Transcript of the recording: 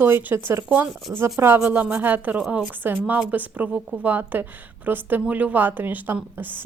Той чи циркон, за правилами гетероауксин, мав би спровокувати, простимулювати, він ж там